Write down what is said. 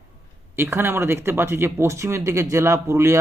এখানে আমরা দেখতে পাচ্ছি যে পশ্চিমের দিকে জেলা পুরুলিয়া,